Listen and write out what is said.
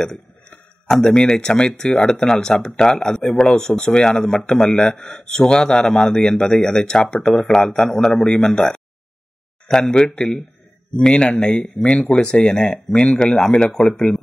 அந்த மீனை சமைத்து அடுத்த நாள் சாப்பிட்டால் அது எவ்வளவு சுவையானது மட்டுமல்ல, சுகாதாரமானது என்பதை அதை சாப்பிட்டவர்களால் தான் உணர முடியும் என்றார். தன் வீட்டில் மீனெண்ணெய், மீன் குளிசை என மீன்களின் அமில கொழுப்பில்.